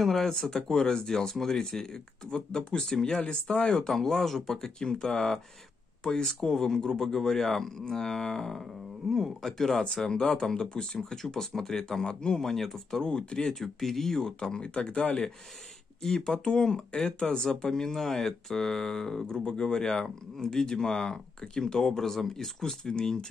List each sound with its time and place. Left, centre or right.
0.0 s speech: centre
6.5 s speech: centre
12.4 s speech: centre
13.0 s speech: left
13.6 s speech: centre; by 15.1 s left
16.0 s speech: centre